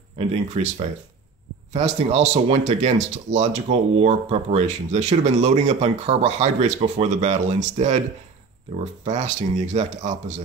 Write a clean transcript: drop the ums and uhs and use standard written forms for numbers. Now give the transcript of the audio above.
and increase faith. Fasting also went against logical war preparations. They should have been loading up on carbohydrates before the battle. Instead, they were fasting, the exact opposite.